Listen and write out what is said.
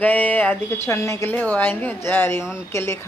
गए आदि को छोड़ने के लिए, वो आएंगे, जा रही हूँ उनके लिए।